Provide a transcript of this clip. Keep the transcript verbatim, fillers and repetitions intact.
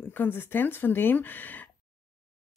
Konsistenz von dem.